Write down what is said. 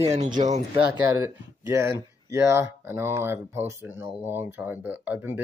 Danny Jones back at it again. Yeah, I know I haven't posted in a long time, but I've been busy.